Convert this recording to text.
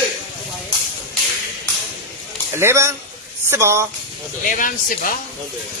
11စစ်ပါ။ 11စစ်ပါ။ ဟုတ်တယ်။